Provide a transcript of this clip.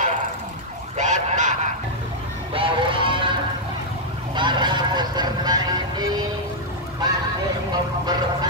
Data bahwa para peserta ini masih.